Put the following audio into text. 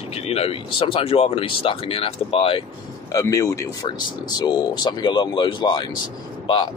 You know, sometimes you are going to be stuck and you're going to have to buy a meal deal, for instance, or something along those lines. But